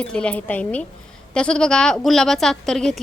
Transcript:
घेतलेले आहे ताईंनी. त्यासोबत बघा गुलाबाचा अत्तर घेतले.